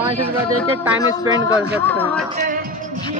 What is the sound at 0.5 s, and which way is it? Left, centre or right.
Speech, right.